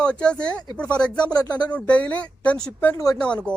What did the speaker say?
వచ్చేసి ఇప్పుడు for example ఎట్లా అంటే నువ్వు డైలీ 10 షిప్మెంట్లు కొట్టినావు అనుకో.